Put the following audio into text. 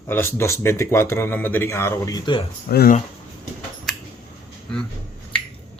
Alas 2:24 ng madaling araw dito eh. Ayun, no?